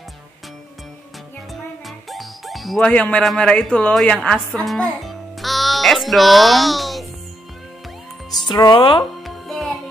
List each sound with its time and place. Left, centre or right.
1.5 s music: centre
2.8 s speech: centre
4.7 s music: centre
8.4 s speech: left
9.2 s music: centre